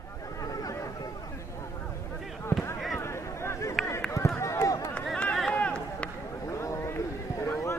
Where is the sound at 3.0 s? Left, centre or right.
Left.